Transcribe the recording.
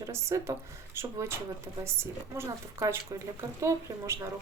Через сито, щоб вичавити весь сік. Можна товкачкою для картоплі, можна.